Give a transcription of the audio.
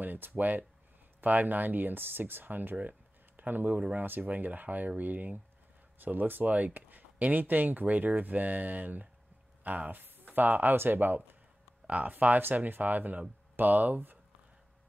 When it's wet, 590 and 600. Trying to move it around, see if I can get a higher reading. So it looks like anything greater than I would say about 575 and above.